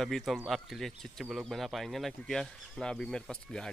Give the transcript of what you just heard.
तभी तो हम आपके लिए अच्छे अच्छे ब्लॉग बना पाएंगे ना, क्योंकि यार ना अभी मेरे पास गाड़ी।